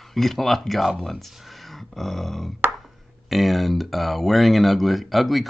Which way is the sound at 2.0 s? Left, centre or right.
Centre.